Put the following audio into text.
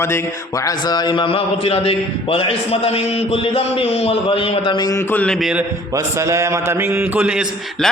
وعزائم مغفرتك والعصمة من كل ذنب والغنيمة من كل بر والسلامة من كل إثم.